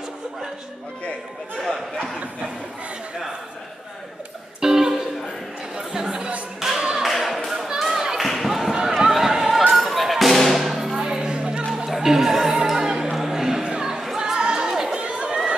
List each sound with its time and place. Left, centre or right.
1.6 s chatter: centre
4.6 s music: centre
5.8 s chatter: centre
6.8 s clapping: centre
7.1 s a sound: centre
8.2 s basketball bounce: centre
9.1 s a sound: centre
9.8 s music: centre; by 11.6 s right
11.7 s music: centre
13.1 s a sound: centre
13.7 s music: centre
14.1 s a sound: centre
14.9 s chatter: right